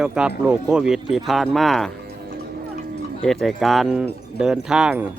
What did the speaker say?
ยวกับโรคโควิดที่ผ่านมา เหตุการเดินทาง